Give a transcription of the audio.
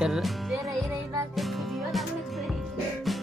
जे रही रही ना।